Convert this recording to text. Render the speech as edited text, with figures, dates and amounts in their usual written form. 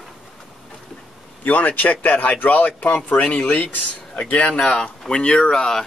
You want to check that hydraulic pump for any leaks. Again, when you're